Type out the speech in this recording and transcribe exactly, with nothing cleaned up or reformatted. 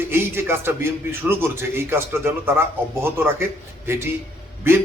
এই যে কাজটা বিএনপি শুরু করেছে, এই কাজটা যেন তারা অব্যাহত রাখে, এটি বিএনপি।